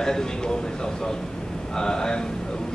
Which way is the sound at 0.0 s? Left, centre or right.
Centre.